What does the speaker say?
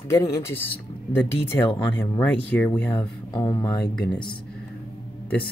Getting into the detail on him right here, we have, oh my goodness, this